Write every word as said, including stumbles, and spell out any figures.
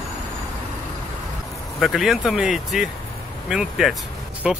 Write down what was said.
До клиента мне идти минут пять. Стоп.